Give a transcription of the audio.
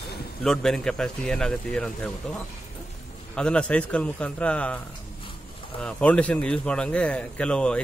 Load bearing capacity ಏನಾಗುತ್ತೆ ಏನಂತ ಹೇಳ್ಬಿಟ್ಟು ಅದನ್ನು ಸೈಸ್ಕಲ್ ಮುಖಾಂತರ ಫೌಂಡೇಶನ್ಗೆ ಯೂಸ್ ಮಾಡೋಂಗೆ ಕೆಲವು.